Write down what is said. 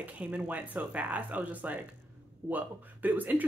Came and went so fast. I was just like, whoa. But it was interesting.